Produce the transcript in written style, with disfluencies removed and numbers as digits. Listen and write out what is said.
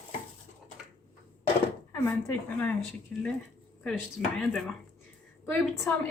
Hemen tekrar aynı şekilde karıştırmaya devam. Böyle bir tam